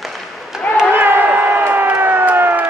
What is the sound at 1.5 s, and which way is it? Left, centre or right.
Crowd, right.